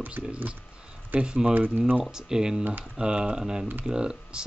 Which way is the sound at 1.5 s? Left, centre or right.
Right.